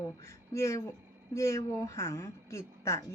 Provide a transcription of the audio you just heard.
Ye vohaṃ kittayissāmi,